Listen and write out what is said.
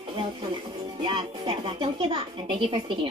Will come out. Yes. So don't give up. And thank you for speaking.